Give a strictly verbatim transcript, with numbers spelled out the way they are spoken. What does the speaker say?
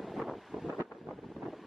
(no speech)